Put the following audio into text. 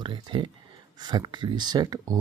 रहे थे, factory set.